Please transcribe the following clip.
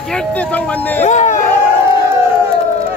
गेट्नेछौँ भन्ने।